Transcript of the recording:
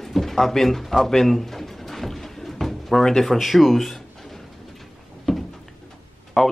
I've been wearing different shoes. I would